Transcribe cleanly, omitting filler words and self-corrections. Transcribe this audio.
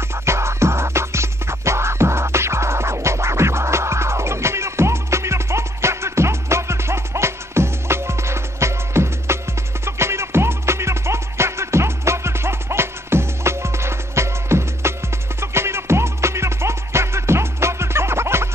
(no speech)